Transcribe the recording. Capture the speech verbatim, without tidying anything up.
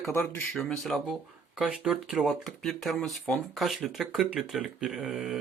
Kadar düşüyor. Mesela bu kaç, dört kilowattlık bir termosifon kaç litre? kırk litrelik bir e,